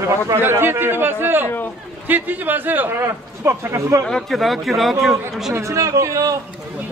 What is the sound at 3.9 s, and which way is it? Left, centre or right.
Speech, right.